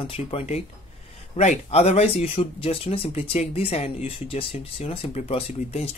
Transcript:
3.8, right? Otherwise you should just simply check this and you should just simply proceed with the installation.